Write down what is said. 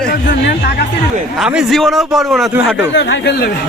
আমি জীবনেও পারবো না, তুমি হাঁটো। ভাই ফেল দেবে।